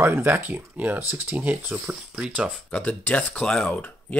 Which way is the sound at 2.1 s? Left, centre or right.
Centre.